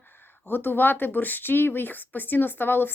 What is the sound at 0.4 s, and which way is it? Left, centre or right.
A woman's voice, left.